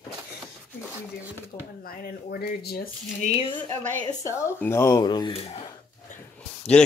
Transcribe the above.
You didn't go online and order just these by itself? No, don't do that. Yeah.